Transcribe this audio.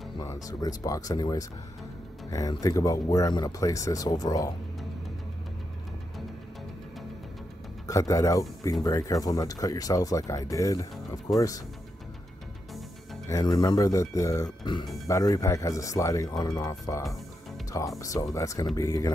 Well, it's a Ritz box anyways. And think about where I'm going to place this overall. Cut that out, being very careful not to cut yourself like I did, of course. And remember that the battery pack has a sliding on and off top, so that's going to be, you're going to